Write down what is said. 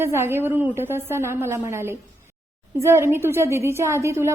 जागेवरून उठत असताना मला म्हणाले, जर मी तुझ्या दिदीच्या आधी तुला.